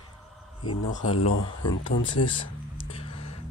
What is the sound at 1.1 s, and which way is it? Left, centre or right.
Speech, left.